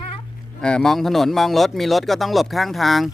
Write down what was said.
มองถนนมองรถมีรถก็ต้องหลบข้างทาง